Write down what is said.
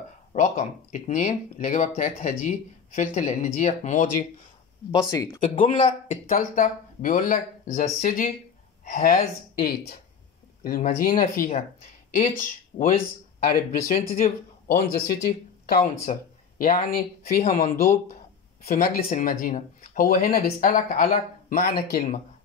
رقم 2 الإجابة بتاعتها دي felt، لأن ديت ماضي بسيط. الجملة التالتة بيقول لك the city has eight، المدينة فيها each with a representative on the city council، يعني فيها مندوب في مجلس المدينة. هو هنا بيسألك على معنى كلمة.